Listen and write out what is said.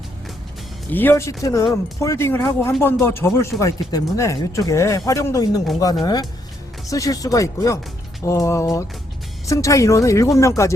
2열 시트는 폴딩을 하고 한 번 더 접을 수가 있기 때문에 이쪽에 활용도 있는 공간을 쓰실 수가 있고요. 승차 인원은 7명까지.